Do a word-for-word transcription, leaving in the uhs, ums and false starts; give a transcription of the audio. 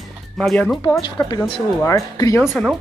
Maria não pode ficar pegando celular. Criança não.